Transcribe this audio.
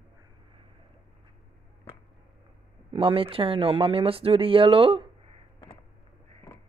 Mommy turn on. Mommy must do the yellow.